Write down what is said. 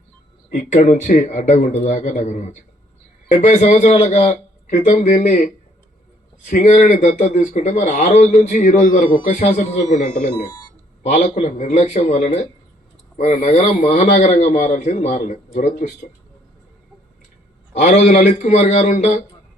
ఇక్కడ నుంచి అడ్డగుంట దాకా నగరం వచ్చింది. 70 సంవత్సరాల క్రితం దీన్ని సింగరేణి దత్తత తీసుకుంటే మరి ఆ రోజు నుంచి ఈ రోజు వరకు ఒక్క శాసనసభ్యుని అంటలేము మేము. పాలకుల నిర్లక్ష్యం వల్లనే మన నగరం మహానగరంగా మారాల్సింది మారలేదు, దురదృష్టం. ఆ రోజు లలిత్ కుమార్ గారు ఉంటా,